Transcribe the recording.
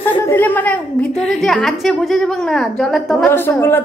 দিলে মানে ভিতরে যে আছে বোঝা যাবে না, জলের তলা। রসগোল্লা।